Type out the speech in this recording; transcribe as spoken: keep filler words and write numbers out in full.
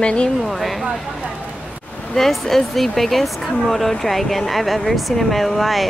Many more. This is the biggest Komodo dragon I've ever seen in my life.